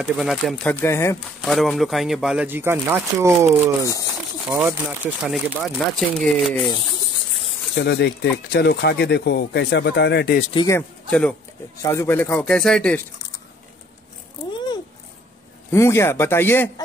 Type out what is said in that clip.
बनाते बनाते हम थक गए हैं और अब हम लोग खाएंगे बालाजी का नाचोस, और नाचोस खाने के बाद नाचेंगे। चलो देखते, चलो खा के देखो कैसा बताना है टेस्ट, ठीक है। चलो शाजू पहले खाओ, कैसा है टेस्ट? हूँ क्या बताइए।